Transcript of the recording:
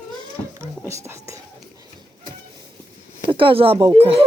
Ось так. Така забавка.